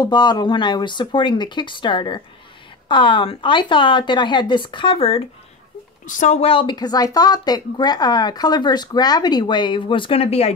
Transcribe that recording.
Bottle when I was supporting the Kickstarter, I thought that I had this covered so well because I thought that Colorverse Gravity Wave was going to be